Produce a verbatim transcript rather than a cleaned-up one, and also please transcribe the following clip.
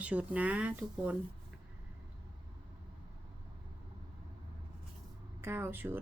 ชุดนะทุกคน เก้าชุด